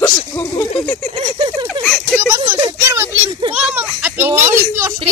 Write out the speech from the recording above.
Послушай, первый блин комом, а пельмени лепешкой.